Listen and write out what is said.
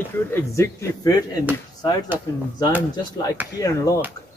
Molecule exactly fit in the sites of enzyme just like key and lock.